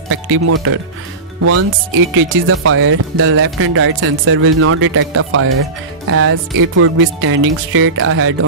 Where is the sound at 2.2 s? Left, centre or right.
Right.